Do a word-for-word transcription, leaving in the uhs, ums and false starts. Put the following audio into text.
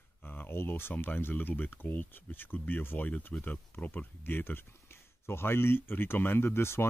Uh, although sometimes a little bit cold, which could be avoided with a proper gaiter. So highly recommended this one.